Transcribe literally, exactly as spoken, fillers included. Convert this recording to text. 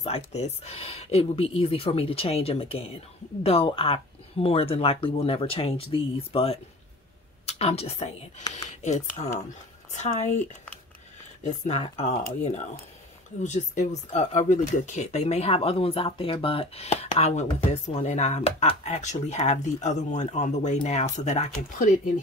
Like this, it would be easy for me to change them again, though I more than likely will never change these, but I'm just saying it's um tight. It's not all, you know, it was just, it was a, a really good kit. They may have other ones out there, but I went with this one, and I'm, I actually have the other one on the way now so that I can put it in.